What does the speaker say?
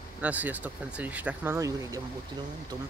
Na sziasztok, fencelisták, már nagyon régen volt videó, nem tudom.